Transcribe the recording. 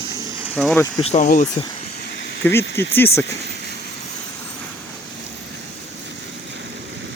Праворуч пішла вулиця Квітки Цісик.